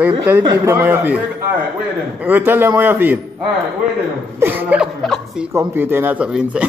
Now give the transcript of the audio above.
Tell the people them how you feel. Alright, wait then. Tell them how you feel. Alright, wait then. See computer and something.